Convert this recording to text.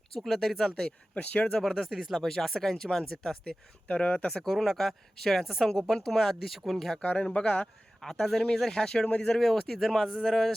चुकलं तरी चालतंय, पण शेड जबरदस्त दिसला पाहिजे, असं काहींची मानसिकता असते. तर तसं करू नका. शेळ्यांचं संगोपन तुम्हाला आधी शिकून घ्या. कारण बघा, आता जर मी जर ह्या शेडमध्ये जर व्यवस्थित जर माझं जर